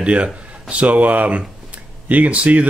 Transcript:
Idea. So you can see